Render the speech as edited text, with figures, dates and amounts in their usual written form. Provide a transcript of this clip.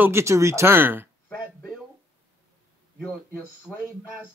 Get your return. Fat Bill, your slave master.